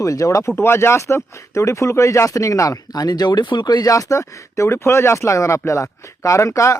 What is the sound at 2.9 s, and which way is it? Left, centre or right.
Speech, left.